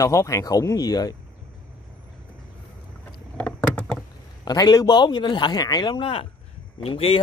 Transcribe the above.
Hốt hàng khủng gì rồi. Bạn thấy lưới 4 như nó lợi hại lắm đó. Nhiều khi.